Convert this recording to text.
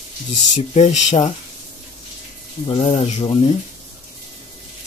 Du super chat. Voilà la journée.